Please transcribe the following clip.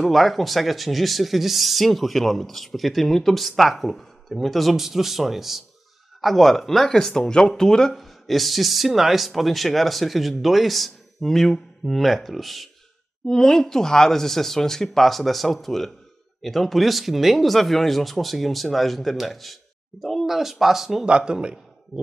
Celular consegue atingir cerca de 5 km, porque tem muito obstáculo, tem muitas obstruções. Agora, na questão de altura, estes sinais podem chegar a cerca de 2.000 metros. Muito raras exceções que passam dessa altura. Então, por isso que nem dos aviões nós conseguimos sinais de internet. Então, no espaço não dá também.